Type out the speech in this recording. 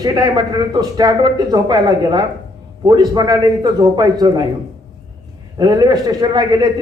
नाही म्हटलं, तो स्टँडवरती झोपायला गेला. पोलीस म्हणाले, इथं झोपायचं नाही. रेल्वे स्टेशनला गेले.